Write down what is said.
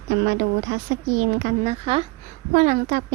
จะมาดู touch screen กันนะคะ ว่าหลังจาก